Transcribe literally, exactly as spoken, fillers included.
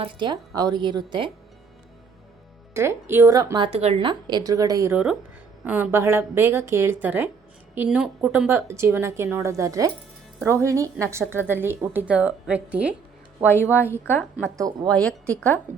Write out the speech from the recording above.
ಸಾಮರ್ಥ್ಯ ಅವರಿಗಿರುತ್ತೆ. ಇವರ ಮಾತುಗಳನ್ನ ಎದುರುಗಡೆ ಇರೋರು ಬಹಳ ಬೇಗ ಕೇಳ್ತಾರೆ. ಇನ್ನು ಕುಟುಂಬ ಜೀವನಕ್ಕೆ ನೋಡೋದಾದರೆ, ರೋಹಿಣಿ ನಕ್ಷತ್ರದಲ್ಲಿ ಹುಟ್ಟಿದ ವ್ಯಕ್ತಿ ವೈವಾಹಿಕ ಮತ್ತು ವೈಯಕ್ತಿಕ.